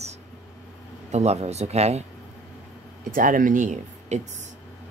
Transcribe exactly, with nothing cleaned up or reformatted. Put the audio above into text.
The Lovers, okay? It's Adam and Eve. It's...